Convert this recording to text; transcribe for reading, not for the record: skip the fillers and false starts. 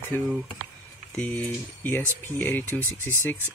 To the ESP8266.